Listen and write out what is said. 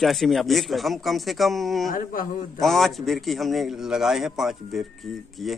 81 में आपने एक हम कम से कम 5 बेर की हमने लगाए हैं, 5 बेर की किए।